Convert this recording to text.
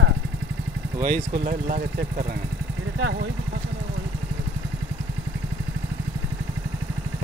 वही इसको ला के चेक कर रहे हैं। वही।